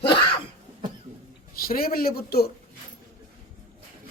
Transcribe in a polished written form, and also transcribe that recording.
Srivilliputhur.